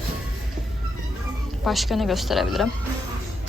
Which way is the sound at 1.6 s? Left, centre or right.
Centre.